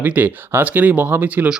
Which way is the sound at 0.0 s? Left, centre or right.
Right.